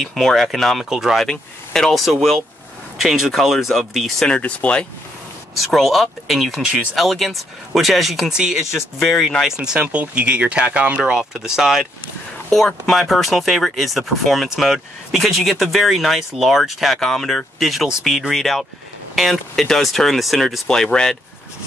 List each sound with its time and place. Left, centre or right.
0.0 s speech: centre
1.2 s speech: centre
4.3 s speech: centre
5.6 s speech: centre
6.6 s speech: centre
7.0 s speech: centre
9.0 s speech: centre
9.6 s speech: centre